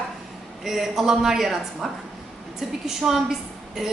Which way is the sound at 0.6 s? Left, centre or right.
Centre.